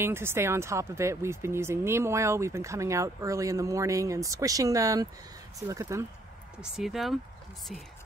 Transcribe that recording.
To stay on top of it, we've been using neem oil. We've been coming out early in the morning and squishing them. See, look at them. Do you see them? Let's see.